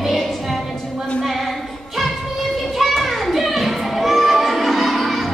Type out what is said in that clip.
Turn into a man. Catch me if you can!